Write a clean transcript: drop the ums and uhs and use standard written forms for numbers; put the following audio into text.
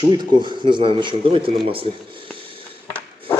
Швидко, не знаю на чому. Давайте на маслі.